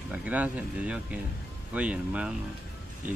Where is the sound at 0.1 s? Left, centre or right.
Centre.